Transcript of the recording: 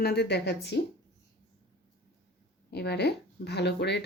আপনাদের দেখাচ্ছি। এবারে ভালো করে।